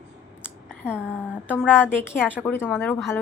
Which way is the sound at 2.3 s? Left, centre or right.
Centre.